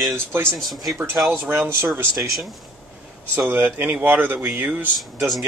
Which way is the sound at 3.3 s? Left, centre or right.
Right.